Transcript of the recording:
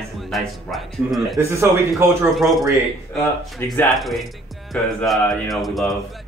Nice and right. This is so we can culture appropriate. Exactly. Because, you know, we love.